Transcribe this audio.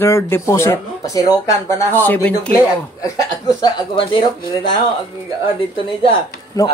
Deposit. Pasirokan panahon. 7 KO. Ako man sirok diri na ako dito niya. No.